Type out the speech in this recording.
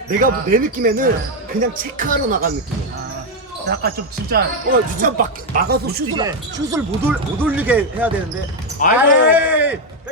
내가 내 느낌에는 그냥 체크하러 나간 느낌이야. 약간 좀 진짜 진짜 막 막아서 슛을 못 올리게 해야 되는데. 아이고. 아이!